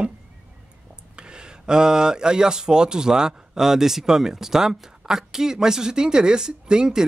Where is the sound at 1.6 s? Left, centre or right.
Centre.